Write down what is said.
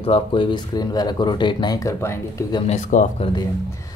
तो आप कोई भी स्क्रीन वगैरह को रोटेट नहीं कर पाएंगे क्योंकि हमने इसको ऑफ कर दिया है।